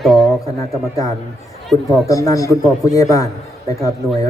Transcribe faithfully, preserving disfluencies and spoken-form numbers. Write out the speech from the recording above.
ต่อคณะกรรมการ คุณพ่อกำนันคุณพ่อผู้ใหญ่บ้านนะครับหน่วย